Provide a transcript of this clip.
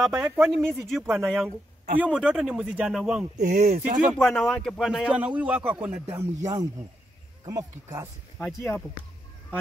Baba yake, kwani mimi sijui bwana yangu? Huyo mtoto ni msijana wangu. Sijui bwana wake, bwana yangu. Msichana huyu wako ako na damu yangu kama kikasi. Achia hapo.